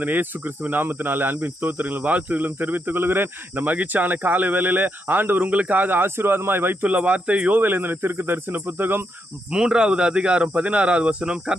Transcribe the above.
இயேசு கிறிஸ்துவின் நாமத்தினாலே அன்பின் ஸ்தோத்திரங்களும் வாழ்த்துகளும் தெரிவித்துக் கொள்கிறேன். இந்த மகிழ்ச்சியான காலை வேளையிலே ஆண்டவர் உங்களுக்காக ஆசீர்வாதமாய் வைத்துள்ள வார்த்தை யோவேல் என்ற தீர்க்க தரிசன புத்தகம் 3வது அதிகாரம் 16வது வசனம்.